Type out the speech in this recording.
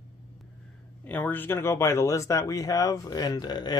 And we're just going to go by the list that we have, and